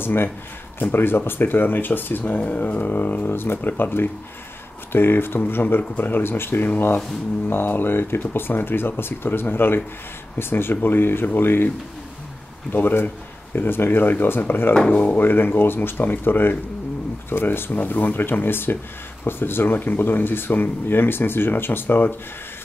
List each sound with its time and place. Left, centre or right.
0.0 s speech: left
2.3 s speech: left
12.7 s speech: left
14.9 s speech: left
15.1 s speech: left
17.7 s speech: left